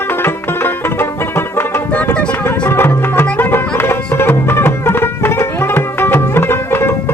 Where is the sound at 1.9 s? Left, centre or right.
Centre.